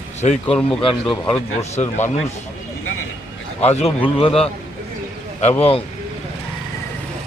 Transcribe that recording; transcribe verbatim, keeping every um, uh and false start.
সেই কর্মকাণ্ড ভারতবর্ষের মানুষ আজও ভুলবে না এবং।